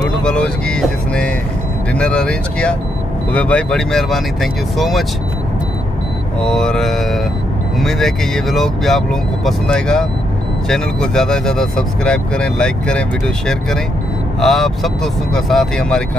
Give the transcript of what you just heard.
Bloch की जिसने dinner arrange किया। उबैद भाई बड़ी मेहरबानी, thank you so much. और उम्मीद है कि ये व्लॉग भी आप लोगों को पसंद आएगा। चैनल को ज़्यादा से ज़्यादा सब्सक्राइब करें, लाइक करें, वीडियो शेयर करें। आप सब दोस्तों का साथ ही हमारी।